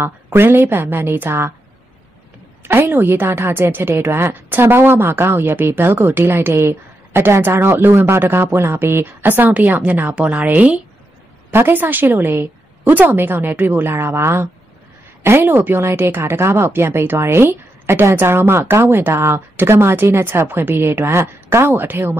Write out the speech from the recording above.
Green Lake ဘန်မန်နေဂျာ အဲ့လိုရေးသားထားခြင်းဖြစ်တဲ့အတွက် ခြံပေါက်ဝမှာကားကိုရပ်ပြီး ဘဲကိုတီးလိုက်တယ်။ အတန်ကြာတော့ လူဝင်ပေါက်တကားပွင့်လာပြီး အဆောင်တယောက်မျက်နှာပေါ်လာတယ်။ ဘာကိစ္စရှိလို့လဲ။ ဦးကျော်မင်းကောင်နဲ့တွေ့ဖို့လာတာပါ။ အဲ့လိုပြောလိုက်တဲ့အခါ တကားပေါက်ပြန်ပိတ်သွားတယ်။ အတန်ကြာတော့မှ ကားဝင်တာအောင် တကမာကြီးနဲ့ချက်ဖွင့်ပေးတဲ့အတွက် ကားကိုအထဲဥ